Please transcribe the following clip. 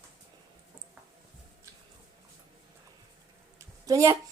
To nie.